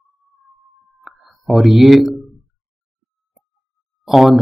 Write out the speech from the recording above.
और ये ऑन।